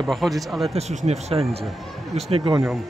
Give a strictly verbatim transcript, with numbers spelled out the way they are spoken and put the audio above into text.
Trzeba chodzić, ale też już nie wszędzie. Już nie gonią.